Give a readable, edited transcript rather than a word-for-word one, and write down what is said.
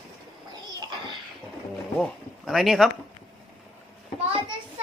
โอ้โห อะไรนี่ครับ มอเตอร์ไซ